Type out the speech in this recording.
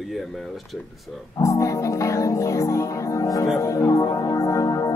Yeah, man, let's check this out. Stephen Allen Music. Stephen Allen.